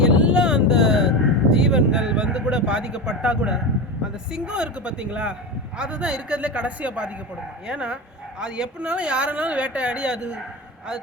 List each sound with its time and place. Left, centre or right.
0.0 s vehicle: centre
4.3 s a man's voice: centre